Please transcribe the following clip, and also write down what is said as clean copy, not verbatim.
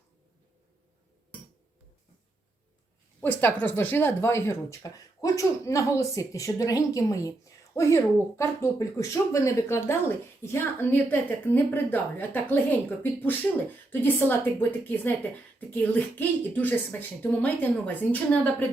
Ось так розложила два огірочка. Хочу наголосити, що, дорогенькі мої, огірок, картопельку, що б ви не викладали, я не так не придавлю, а так легенько підпушили, тоді салатик буде такий, знаєте, такий легкий і дуже смачний. Тому майте на увазі, нічого не треба.